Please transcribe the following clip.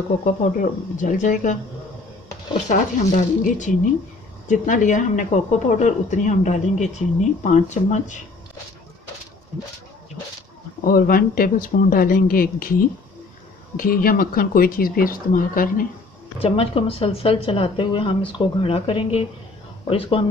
Cocoa powder जल जाएगा। और साथ ही हम डालेंगे चीनी। जितना लिया हमने कोको पाउडर उतनी हम डालेंगे चीनी, 5 चम्मच। और 1 टेबलस्पून डालेंगे घी। घी या मक्खन कोई चीज़ भी इस्तेमाल कर लें। चम्मच को मुसलसल चलाते हुए हम इसको गाढ़ा करेंगे और इसको हम।